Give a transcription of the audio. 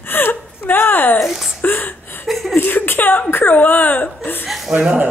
Max, you can't grow up. Why not?